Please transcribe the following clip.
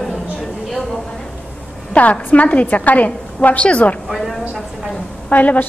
Так, смотрите, qarang, вообще zo'r. Oila va shaxsiy hayot. Oila va.